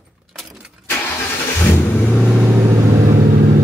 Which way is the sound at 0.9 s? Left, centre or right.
Left.